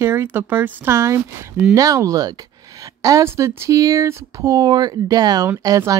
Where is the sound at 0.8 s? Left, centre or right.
Right.